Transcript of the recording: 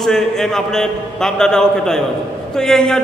છે એમ આપણે બાપ દાદાઓ કહેતા આવ્યા છે. તો એ અહીંયા.